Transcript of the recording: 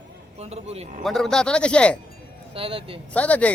पंढरपुरी. पंढरपूर. दाताला कशी आहे? सायदा ते. सायदा ते.